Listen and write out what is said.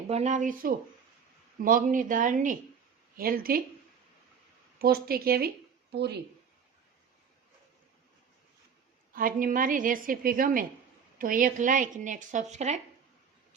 બનાવીશું મગની દાળની હેલ્ધી પૌષ્ટિક એવી પૂરી. આજની મારી રેસીપી ગમે તો એક લાઈક ને એક સબસ્ક્રાઈબ.